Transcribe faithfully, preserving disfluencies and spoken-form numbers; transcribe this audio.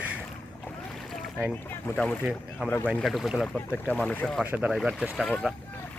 আইন মোটামুটি আমরা গোয়াইনঘাট উপজেলার প্রত্যেকটা মানুষের পাশে দাঁড়াইবার চেষ্টা করলাম।